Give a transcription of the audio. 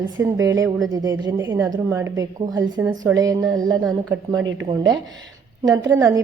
ಹಲಸಿನ ಬೇಳೆ ಉಳಿದಿದೆ, ಇದರಿಂದ ಏನಾದರೂ ಮಾಡಬೇಕು. ಹಲಸಿನ ಸೊಳೆಯನ್ನು ಎಲ್ಲ ನಾನು ಕಟ್ ಮಾಡಿ ಇಟ್ಕೊಂಡೆ. ನಂತರ ನಾನು.